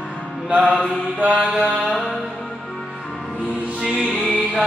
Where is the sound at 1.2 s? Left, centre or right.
Right.